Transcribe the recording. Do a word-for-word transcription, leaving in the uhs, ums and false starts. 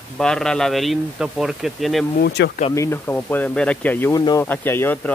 Barra laberinto, porque tiene muchos caminos, como pueden ver. Aquí hay uno, aquí hay otro.